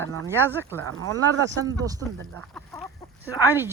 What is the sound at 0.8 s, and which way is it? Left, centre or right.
Speech, right.